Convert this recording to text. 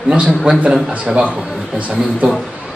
No se encuentran hacia abajo en el pensamiento.